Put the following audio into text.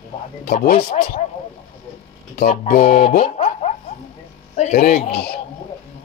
طب وسط، طب بق، رجل.